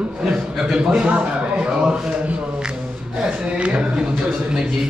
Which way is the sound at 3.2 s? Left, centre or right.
Right.